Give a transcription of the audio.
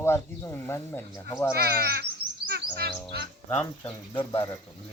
સવાર કીધું માન માન ને સવારે રામચંદ દરબાર હતો.